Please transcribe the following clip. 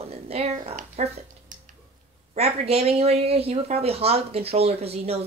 One in there. Perfect. Raptor Gaming, he would probably hog the controller because he knows.